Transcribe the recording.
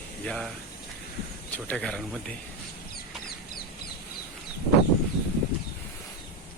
या छोट्या घरांमध्ये.